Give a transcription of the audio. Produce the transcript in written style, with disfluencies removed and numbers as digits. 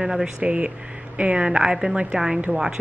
Another state, and I've been like dying to watch